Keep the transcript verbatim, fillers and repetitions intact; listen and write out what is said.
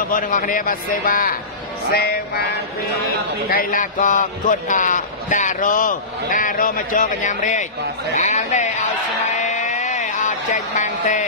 បងប្អូនទាំងអស់គ្នាបាទសេវាសេវាពីកីឡាករគុតដារ៉ូដារ៉ូមកចូលកញ្ញាំរាជអានេះឲ្យស្នេហ៍អត់ចេញបាំងទេ។